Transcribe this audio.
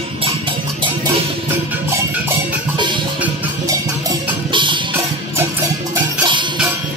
(no speech)